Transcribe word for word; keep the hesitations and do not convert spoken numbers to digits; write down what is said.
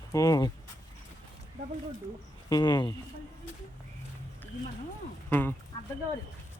ఉమ్, double road. ఉమ్, ఇది మనం ఉమ్. అర్ధగౌరి.